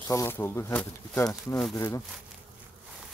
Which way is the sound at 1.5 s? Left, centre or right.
Centre.